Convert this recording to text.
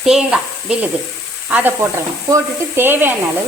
தேங்காய் விழுது அதை போட்டுடலாம். போட்டுட்டு தேவையான அளவு.